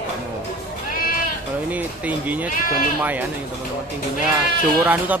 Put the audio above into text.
Kalau ini tingginya juga lumayan ini teman-teman, tingginya Jawa Randu tapi.